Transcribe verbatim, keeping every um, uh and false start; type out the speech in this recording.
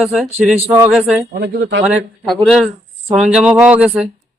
গেছে, সিরিঞ্জ পাওয়া গেছে, অনেক কিছু। অনেক ঠাকুরের সরঞ্জামও পাওয়া গেছে।